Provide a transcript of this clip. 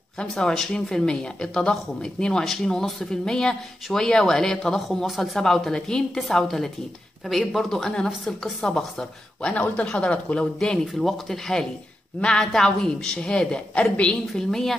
25%، التضخم 22.5%، شوية وألاقي التضخم وصل 37 39، فبقيت برضو أنا نفس القصة بخسر. وأنا قلت لحضراتكم لو اداني في الوقت الحالي مع تعويم شهادة 40%.